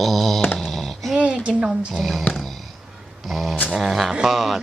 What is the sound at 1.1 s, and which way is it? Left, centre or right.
Speech, right.